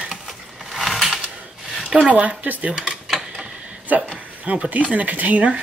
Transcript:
Don't know why, just do. So, I'm gonna put these in a container.